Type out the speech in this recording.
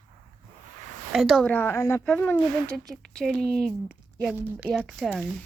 Dobra, na pewno nie będziecie chcieli jak ten.